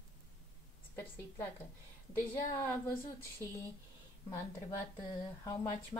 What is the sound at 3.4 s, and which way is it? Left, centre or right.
Speech, centre.